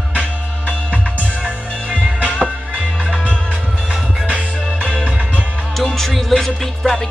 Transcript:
Doomtree, Laserbeak, Rapid.